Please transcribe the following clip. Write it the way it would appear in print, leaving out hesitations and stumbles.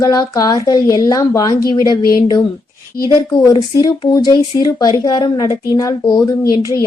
பங்களா, கார்கள் எல்லாம் வாங்கிவிட வேண்டும். இதற்கு ஒரு சிறு பூஜை, சிறு பரிகாரம் நடத்தினால் போதும் என்று.